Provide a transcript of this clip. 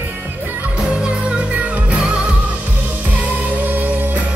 No, no, no, no.